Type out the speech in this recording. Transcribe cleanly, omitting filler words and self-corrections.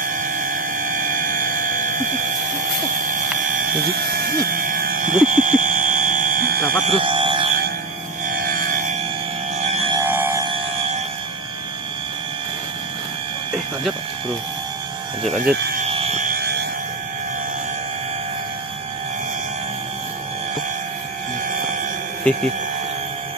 Dapat, bro. Lanjut bro. Lanjut, lanjut. Hehe.